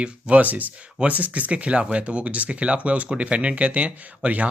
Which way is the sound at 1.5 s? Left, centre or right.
Right.